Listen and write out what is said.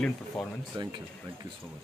Performance. Thank you, thank you so much.